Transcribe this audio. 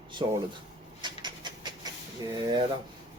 Shawl ഏതാ?